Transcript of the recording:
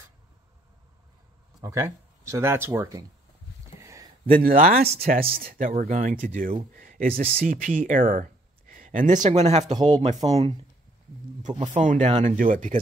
Okay, so that's working. The last test that we're going to do is the CP error. And this I'm going to have to hold my phone, put my phone down and do it because